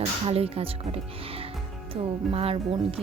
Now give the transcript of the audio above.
ভালোই কাজ করে। তো মার বোনকে।